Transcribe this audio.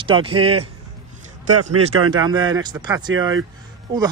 Dug here. Dirt from here is going down there next to the patio. All the